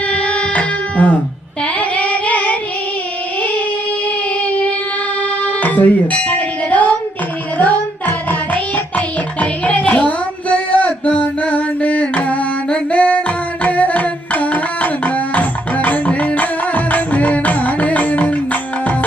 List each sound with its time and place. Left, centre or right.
0.1 s music: left
1.6 s female singing: left
4.4 s child singing: left
5.4 s music: left